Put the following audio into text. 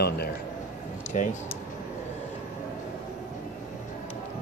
On there. Okay.